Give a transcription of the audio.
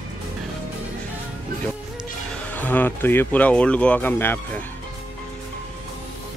हाँ, तो ये पूरा ओल्ड गोवा का मैप है।